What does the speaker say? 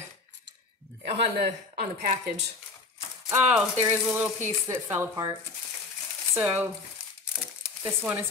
On the package. Oh, there is a little piece that fell apart. So this one is